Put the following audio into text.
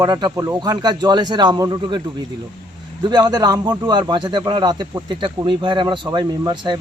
বর্ডারটা পড়লো, ওখানকার জল এসে রামভন্টুকে ডুবিয়ে দিল। ডুবিয়ে আমাদের রামভন্টু আর বাঁচাতে পারে না। রাতে প্রত্যেকটা কর্মী ভাইয়ের আমরা সবাই মেম্বার সাহেব।